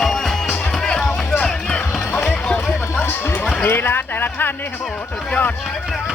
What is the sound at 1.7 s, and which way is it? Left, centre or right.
Music, left.